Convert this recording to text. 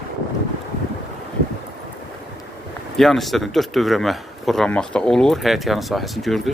Yan hissədən 4 dövrəmə fırlanmaqda olur. Həyət yanı sahəsini gördünüz.